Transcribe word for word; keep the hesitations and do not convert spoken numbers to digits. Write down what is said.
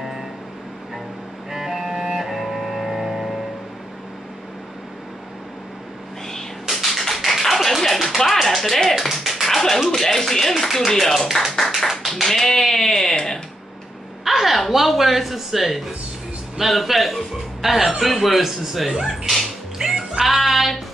Man. I feel like we gotta be quiet after that. I feel like we was actually in the studio. Man. I have one word to say. Matter of fact, I have three words to say. I.